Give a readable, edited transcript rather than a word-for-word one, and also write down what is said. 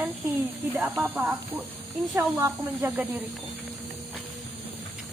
Nanti tidak apa-apa, aku insya Allah aku menjaga diriku.